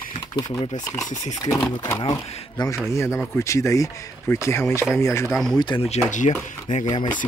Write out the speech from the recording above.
Por favor, peço que você se inscreva no meu canal, dá um joinha, dá uma curtida aí, porque realmente vai me ajudar muito aí no dia a dia, né? Ganhar mais.